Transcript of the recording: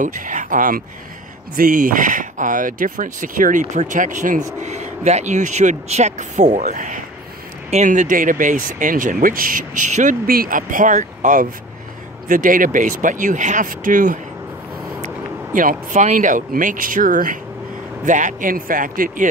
The different security protections that you should check for in the database engine, which should be a part of the database, but you have to, find out, make sure that in fact it